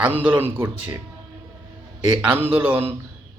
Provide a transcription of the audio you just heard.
আন্দোলন করছে। এই আন্দোলন।